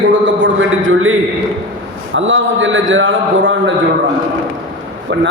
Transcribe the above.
கொடுக்கப்படும் என்று சொல்லி அல்லாஹ் ஜல்ல ஜலாலும் குர்ஆன்ல சொல்றான். இப்போ.